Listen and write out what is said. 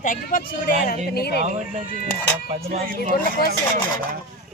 తగ్గిపోతుంది చూడే, అంత నీరే. ఈ గుండె కోసి.